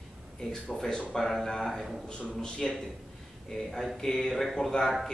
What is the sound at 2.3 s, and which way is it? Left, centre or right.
Speech, centre.